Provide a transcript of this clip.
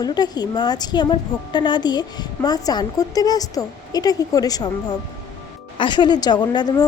হলোটা কি, মা আজকে আমার ভোগটা না দিয়ে মা চান করতে ব্যস্ত? এটা কি করে সম্ভব? আসলে জগন্নাথ।